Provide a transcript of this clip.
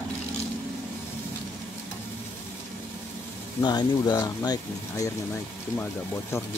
Nah, ini udah naik nih, airnya naik, cuma agak bocor di.